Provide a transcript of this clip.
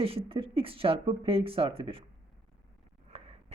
Eşittir x çarpı px artı 1.